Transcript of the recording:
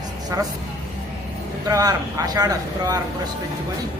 శుక్రవారం ఆషాఢ శుక్రవారం పురస్కరించుకొని.